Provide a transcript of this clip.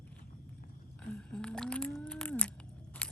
อื้อหือ